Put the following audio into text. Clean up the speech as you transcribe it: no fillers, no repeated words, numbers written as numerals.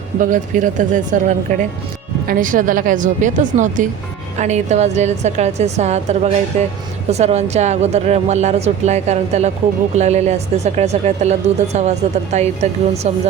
बघत फिरतच आहे सर्वांकडे. आणि श्रद्धाला काही झोप येतच नव्हती. आणि इथं वाजलेले सकाळचे 6. तर बघा, इथे सर्वांच्या अगोदर मल्हारच उठला आहे, कारण त्याला खूप भूक लागलेली असते. सकाळी सकाळी त्याला दूधच हवं असतं. तर ताई इथं घेऊन समजा.